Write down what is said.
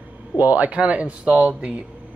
Well, I kind of installed the